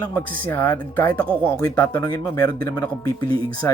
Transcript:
Lang magsisihan, and kahit ako, kung ako yung tatanungin mo, meron din naman akong pipiliing side.